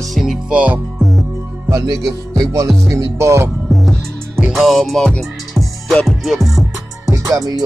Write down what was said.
See me fall. My niggas, they wanna see me ball. They hard marking, double dribble. They got me.